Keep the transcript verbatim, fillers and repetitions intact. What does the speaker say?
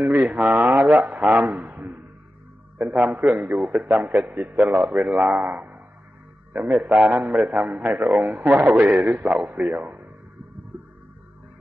วิหารธรรม เป็นธรรมเครื่องอยู่ประจำแก่จิตตลอดเวลา แต่เมตตานั้นไม่ได้ทำให้พระองค์ว้าเหวหรือเปล่าเปลี่ยว